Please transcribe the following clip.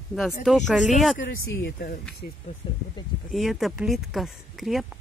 Да, столько лет. России это все вот эти. И эта плитка крепкая.